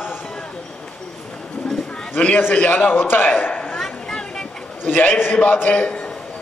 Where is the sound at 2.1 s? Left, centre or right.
Left.